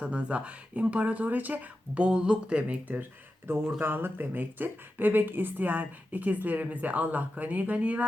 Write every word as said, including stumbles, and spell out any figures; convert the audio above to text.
Hayatınıza. İmparatoriçe bolluk demektir. Doğurganlık demektir. Bebek isteyen ikizlerimize Allah gani gani versin.